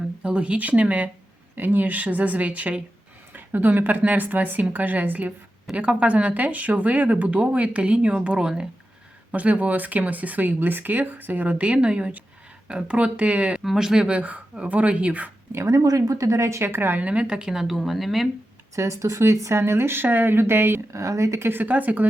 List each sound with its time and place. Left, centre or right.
0.2 s speech: right
1.5 s speech: right
5.7 s speech: right
9.3 s speech: right
13.7 s speech: centre
14.1 s speech: right
15.5 s speech: right
17.0 s speech: right; by 18.3 s centre
18.8 s speech: right
20.9 s speech: right
21.6 s speech: right